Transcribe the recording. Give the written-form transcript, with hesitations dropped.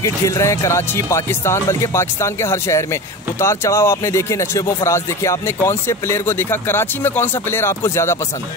Cricket खेल रहे हैं कराची, पाकिस्तान, बल्कि पाकिस्तान के हर शहर में उतार चढ़ाव आपने देखे, नशेब व फराज देखे। आपने कौन से प्लेयर को देखा कराची में, कौन सा प्लेयर आपको ज़्यादा पसंद है?